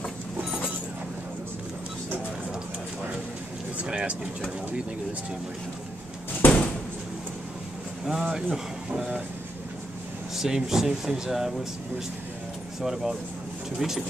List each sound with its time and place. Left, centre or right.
3.7 s speech: right
6.4 s door: left
8.0 s speech: centre
10.3 s speech: centre
12.8 s speech: centre